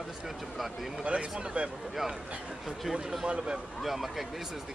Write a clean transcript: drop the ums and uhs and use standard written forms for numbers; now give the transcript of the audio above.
Stukje praten. Je moet lezen. Maar dat is gewoon de Bijbel, toch? Ja. Gewoon de normale Bijbel. Ja, maar kijk, deze is die.